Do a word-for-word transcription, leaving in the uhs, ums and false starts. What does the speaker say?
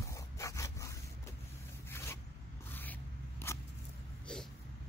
(no speech)